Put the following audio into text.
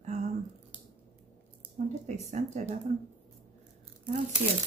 When did they send it? I don't see a